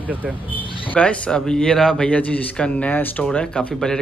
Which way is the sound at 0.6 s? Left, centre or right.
Centre.